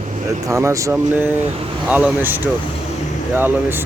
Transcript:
থানার সামনে আলম স্টোর, এই আলম।